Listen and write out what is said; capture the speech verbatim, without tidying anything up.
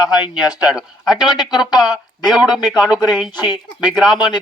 సహాయం చేస్తాడు. అటువంటి కృప దేవుడు మీకు అనుగ్రహించి మీ గ్రామాన్ని.